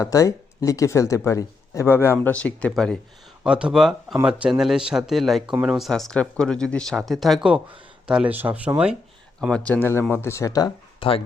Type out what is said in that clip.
খাতায় লিখে ফেলতে পারি। এভাবে আমরা শিখতে পারি। অথবা আমার চ্যানেলের সাথে লাইক, কমেন্ট এবং সাবস্ক্রাইব করে যদি সাথে থাকো, তাহলে সবসময় আমার চ্যানেলের মধ্যে সেটা থাকবে।